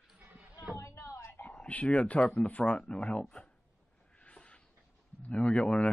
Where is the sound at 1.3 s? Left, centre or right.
Left.